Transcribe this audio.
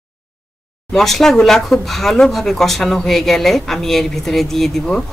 মশলাগুলা খুব ভালোভাবে কষানো হয়ে গেলে আমি এর ভিতরে দিয়ে দিব।